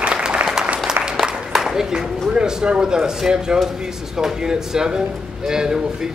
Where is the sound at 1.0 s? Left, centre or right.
Centre.